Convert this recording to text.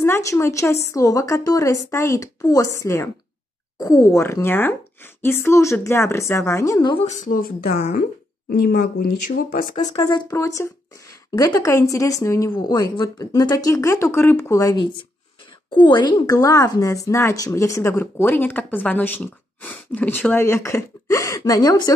Значимая часть слова, которая стоит после корня и служит для образования новых слов. Да, не могу ничего сказать против. Г такая интересная у него. Ой, вот на таких Г только рыбку ловить. Корень, главное, значимое. Я всегда говорю, корень — это как позвоночник у человека. На нем все.